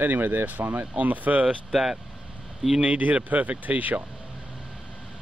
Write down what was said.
Anywhere there's fine, mate. On the first, that you need to hit a perfect tee shot.